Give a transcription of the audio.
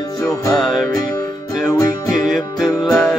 So hurry that we kept alive.